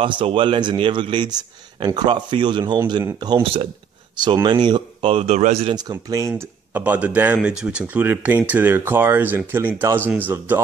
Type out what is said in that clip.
The wetlands in the Everglades and crop fields and homes in Homestead. So many of the residents complained about the damage, which included paint to their cars and killing thousands of